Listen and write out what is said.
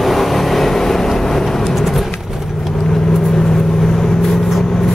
(no speech)